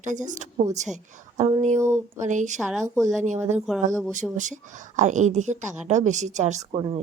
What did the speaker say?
Just পৌঁছায়। আর উনিও মানে এই সারা কল্যাণী আমাদের ঘোরালো বসে বসে, আর এইদিকে টাকাটাও বেশি চার্জ করে নিল।